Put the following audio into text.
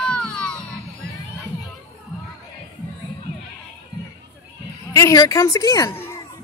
And here it comes again.